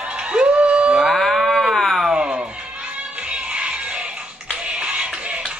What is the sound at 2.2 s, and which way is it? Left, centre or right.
Music, right.